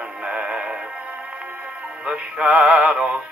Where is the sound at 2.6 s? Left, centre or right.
Right.